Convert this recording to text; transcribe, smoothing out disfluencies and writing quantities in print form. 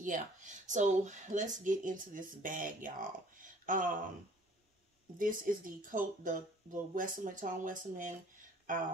Yeah, so let's get into this bag, y'all. This is the coat, the Wesselmann, Tom Wesselmann.